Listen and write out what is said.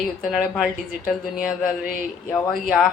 ಇವತ್ತು ನಾಳೆ ಭಾಳ ಡಿಜಿಟಲ್ ದುನಿಯಾದಲ್ರಿ. ಯಾವಾಗ ಯಾವ.